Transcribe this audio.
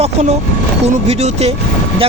কখনো কোনো ভিডিওতে।